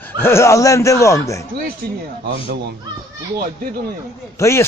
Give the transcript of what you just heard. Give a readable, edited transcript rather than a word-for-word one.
Ален Делон, блядь. Чуєш чи ні? Ален Делон. Володь, йди до них. То є.